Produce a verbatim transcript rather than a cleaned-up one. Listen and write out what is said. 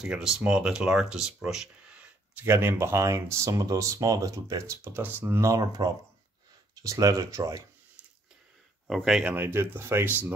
To get a small little artist brush to get in behind some of those small little bits, but that's not a problem. Just let it dry. Okay, and I did the face and the